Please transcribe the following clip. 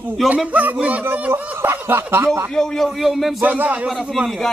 Yow même, yow même seen paraf yi nii.